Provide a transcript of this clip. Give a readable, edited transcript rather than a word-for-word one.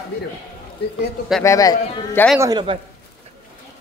Mire, esto ve, ve, ve. Ya vengo, Gilo, ve.